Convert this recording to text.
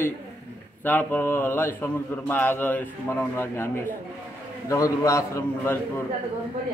चाडपर्वलाई संयुक्त रूपमा आज यस मनाउन लागि हामी जगद्गुरु आश्रम ललितपुर।